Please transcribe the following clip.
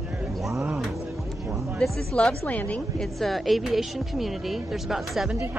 Wow. Wow. This is Love's Landing. It's an aviation community. There's about 70